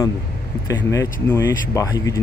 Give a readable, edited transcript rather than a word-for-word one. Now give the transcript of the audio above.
Internet não enche barriga de